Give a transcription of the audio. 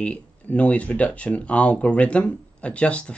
Noise reduction algorithm. Adjust the